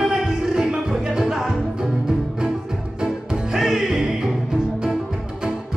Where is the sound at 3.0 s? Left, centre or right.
Centre.